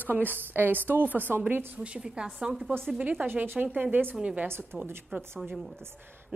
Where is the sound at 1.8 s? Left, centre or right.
Centre.